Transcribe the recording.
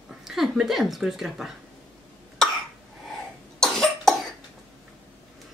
Här, med den ska du skrapa.